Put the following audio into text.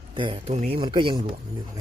แต่ตรงนี้มันก็ยังหลวมอยู่นะ